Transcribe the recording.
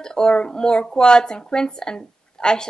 or more quads and quints and